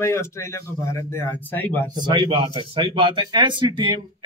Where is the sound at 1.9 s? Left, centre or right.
Right.